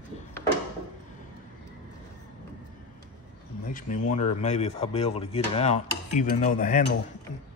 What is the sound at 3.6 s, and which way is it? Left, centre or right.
Speech, left.